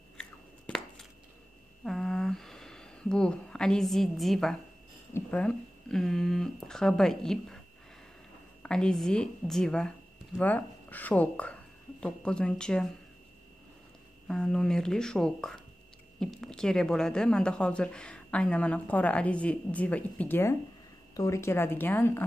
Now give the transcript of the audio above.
Bu Alize Diva ipi, HB ip, Alize Diva va шёлк, 9-nomerli шёлк ip kerak bo'ladi. Menda hozir aynan mana qora Alize Diva ipiga to'g'ri keladigan.